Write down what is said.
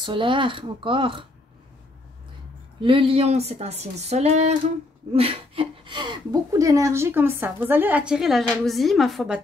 Solaire, encore. Le lion, c'est un signe solaire. Beaucoup d'énergie comme ça. Vous allez attirer la jalousie, ma foi, bah,